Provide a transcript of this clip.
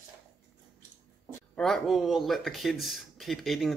All right, well, we'll let the kids keep eating.